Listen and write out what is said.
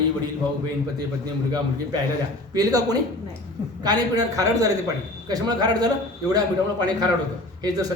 वडील, भाऊ, बहीण, पती, पत्नी, मुलगा, मुलगी प्यायला द्या. पेल का कोणी? नाही. का नाही पिणार? खारट झालं ते पाणी. कशामुळे खारट झालं? एवढ्या मिठामुळे पाणी खारट होतं. हे जर.